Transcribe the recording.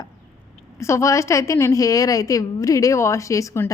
So first అయితే నేను hair అయితే ఎవ్రీడే వాష్ చేసుకుంటాను.